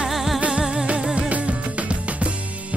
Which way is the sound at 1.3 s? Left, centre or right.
Right.